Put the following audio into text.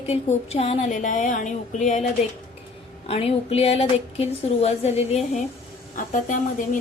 देखील खूप छान आलेला आहे आणि उकळी यायला देखील सुरुवात झालेली आहे. आता त्यामध्ये मी